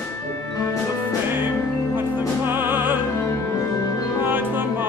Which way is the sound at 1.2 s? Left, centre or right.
Right.